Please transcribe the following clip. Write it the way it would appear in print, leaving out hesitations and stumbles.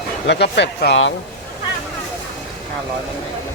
แล้วก็เป็ดสอง 500มันไม่